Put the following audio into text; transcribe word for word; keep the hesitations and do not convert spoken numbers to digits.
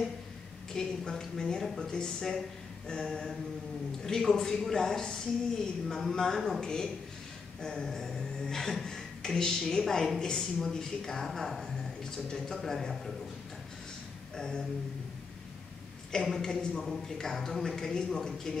Che in qualche maniera potesse ehm, riconfigurarsi man mano che eh, cresceva e, e si modificava eh, il soggetto che l'aveva prodotta. Um, è un meccanismo complicato, un meccanismo che tiene